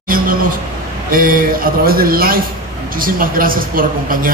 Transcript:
Viéndonos a través del live. Muchísimas gracias por acompañarnos.